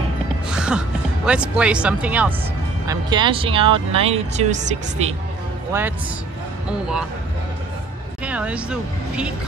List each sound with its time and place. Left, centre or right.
0.6 s speech: centre
5.7 s a man's voice: centre
8.2 s speech: centre